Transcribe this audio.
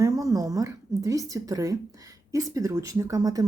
Номер 203 із підручника.